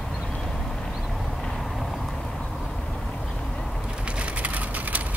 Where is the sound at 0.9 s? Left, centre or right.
Centre.